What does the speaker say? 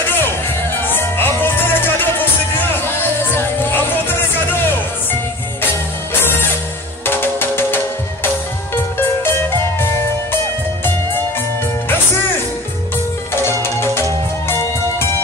Apportez les cadeaux pour Siguila. Apportez les cadeaux. Merci.